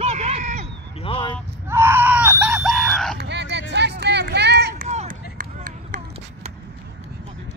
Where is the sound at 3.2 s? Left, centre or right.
Right.